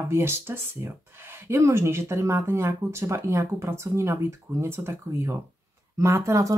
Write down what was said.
A věřte si, jo. Je možný, že tady máte nějakou třeba i nějakou pracovní nabídku, něco takového. Máte na to